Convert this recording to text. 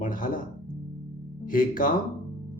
म्हणाला, हे काम.